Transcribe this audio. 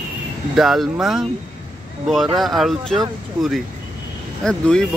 ଡାଲମା, ବରା, ଆଳୁଚପ, ପୁରୀ। ଦୁଇ।